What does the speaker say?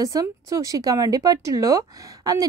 ദിവസം സൂക്ഷിക്കാൻ വേണ്ടി പറ്റുള്ളൂ. എന്നിട്ട്.